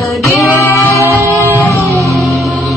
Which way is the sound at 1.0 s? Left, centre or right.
Right.